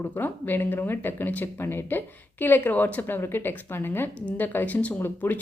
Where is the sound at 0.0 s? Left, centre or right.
Left.